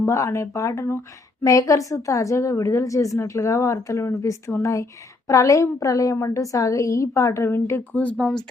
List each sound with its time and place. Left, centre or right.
0.0 s a woman's voice: left
1.5 s a woman's voice: left
6.1 s a woman's voice: left
8.2 s speech: centre